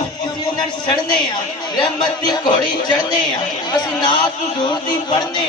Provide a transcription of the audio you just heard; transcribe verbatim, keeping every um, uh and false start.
اسیں اوہناں نال سڑنے آ، رحمت دی گھوڑی چڑھنے آ، اسیں نعت حضور دی پڑھنے۔